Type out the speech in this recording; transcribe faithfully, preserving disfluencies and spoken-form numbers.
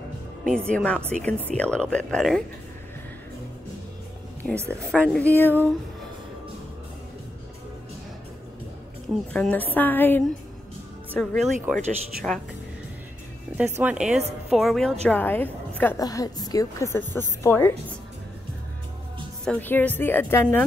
Let me zoom out so you can see a little bit better. Here's the front view. And from the side, it's a really gorgeous truck. This one is four-wheel drive. It's got the hood scoop because it's the Sport. So here's the addendum.